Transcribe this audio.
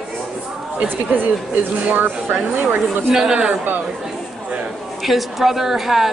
It's because he is more friendly, or he looks better, No, no. Or both? His brother had.